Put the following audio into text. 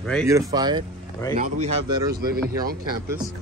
Beautify it. Right. Now that we have veterans living here on campus.